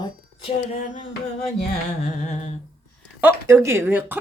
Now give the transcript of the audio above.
어쩌라는 거냐. 여기 왜?